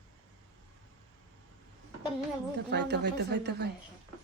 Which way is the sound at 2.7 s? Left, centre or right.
Right.